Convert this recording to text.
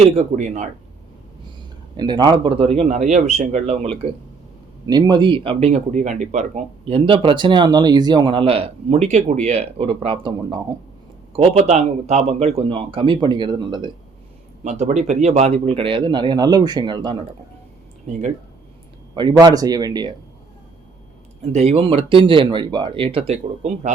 இருக்கக்கூடிய நாள். இந்த நாளை பொறுத்த வரைக்கும் நிறைய விஷயங்களில் உங்களுக்கு நிம்மதி அப்படிங்கக்கூடிய கண்டிப்பாக இருக்கும். எந்த பிரச்சனையாக இருந்தாலும் ஈஸியாக உங்களால் முடிக்கக்கூடிய ஒரு பிராப்தம் உண்டாகும். கோபத்தாபங்கள் கொஞ்சம் கம்மி பண்ணிக்கிறது நல்லது. மற்றபடி பெரிய பாதிப்புகள் கிடையாது. நிறைய நல்ல விஷயங்கள் தான் நடக்கும். நீங்கள் வழிபாடு செய்ய வேண்டிய தெய்வம் மிருத்யுஞ்சயன் வழிபாடு ஏற்றத்தை கொடுக்கும்.